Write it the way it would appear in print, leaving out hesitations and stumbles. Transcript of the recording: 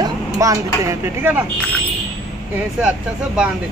बांध देते हैं यहाँ पे, ठीक है ना, यहीं से अच्छा से बांध देते।